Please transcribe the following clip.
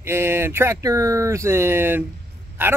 and tractors and I